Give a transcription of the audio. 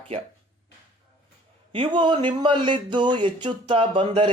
ಇವು ನಿಮ್ಮಲ್ಲಿದ್ದು ಹೆಚ್ಚುತ್ತಾ ಬಂದರೆ.